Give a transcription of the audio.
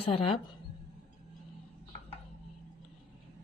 Sarap.